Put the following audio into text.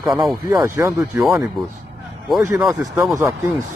Canal Viajando de Ônibus. Hoje nós estamos aqui em